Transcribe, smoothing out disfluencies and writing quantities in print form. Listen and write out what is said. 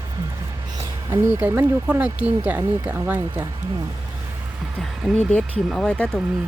อันนี้ก็มันอยู่คนละกิ่งจ้ะ อันนี้ก็เอาไว้จ้ะพี่น้อง จ้ะ อันนี้เด็ดถิ่มเอาไว้แต่ตรงนี้